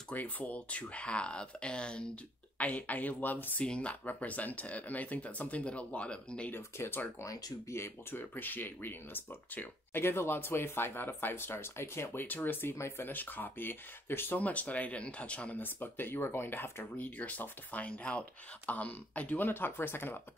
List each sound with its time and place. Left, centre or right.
0.1 s speech: left
2.6 s speech: left
3.6 s speech: left
6.5 s speech: left
8.2 s speech: left
12.3 s speech: left
12.7 s speech: left
13.0 s speech: left
14.4 s speech: left
15.6 s speech: left
16.8 s speech: left